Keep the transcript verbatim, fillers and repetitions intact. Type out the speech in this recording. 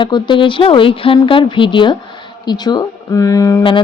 করতে গেছিলো, ওইখানকার ভিডিও কিছু মানে।